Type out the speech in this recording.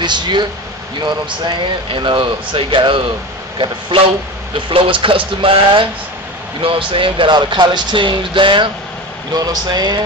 This year, you know what I'm saying? And say got the flow. The flow is customized. You know what I'm saying? Got all the college teams down. You know what I'm saying?